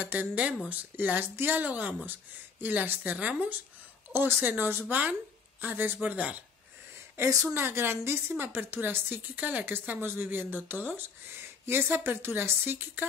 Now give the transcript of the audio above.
Atendemos, las dialogamos y las cerramos o se nos van a desbordar. Es una grandísima apertura psíquica la que estamos viviendo todos y esa apertura psíquica.